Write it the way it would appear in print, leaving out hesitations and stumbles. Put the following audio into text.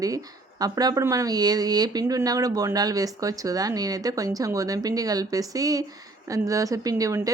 అప్పుడప్పుడు మనం ఏ పిండి ఉన్నా కూడా బోండాలు వేసుకోవచ్చు కదా. నేనైతే కొంచెం గోధుమ పిండి కలిపేసి దోశ పిండి ఉంటే.